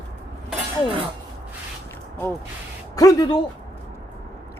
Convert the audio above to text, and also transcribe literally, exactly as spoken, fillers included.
어. 어. 그런데도.